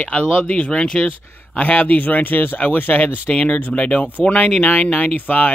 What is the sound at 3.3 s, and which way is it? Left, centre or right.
Speech, left.